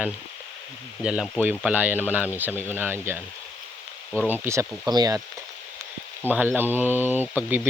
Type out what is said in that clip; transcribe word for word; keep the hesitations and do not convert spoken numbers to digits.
Diyan lang po yung palaya naman namin sa may unahan dyan. Puro umpisa po kami at mahal ang pagbibili.